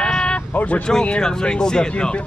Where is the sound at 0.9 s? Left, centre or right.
Centre.